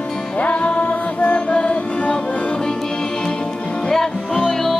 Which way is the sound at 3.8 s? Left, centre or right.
Left.